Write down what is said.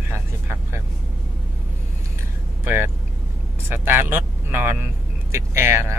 หาที่พักเพิ่ม เปิด สตาร์ทรถนอนติดแอร์นะ